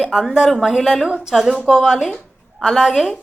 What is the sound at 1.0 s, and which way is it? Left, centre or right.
A woman's voice, centre.